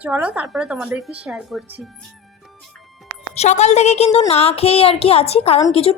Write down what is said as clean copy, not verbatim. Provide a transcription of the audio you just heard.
চলো তারপরে তোমাদেরকে শেয়ার করছি। সকাল থেকে কিন্তু না খেয়েই আর কি আছি, কারণ কিছু।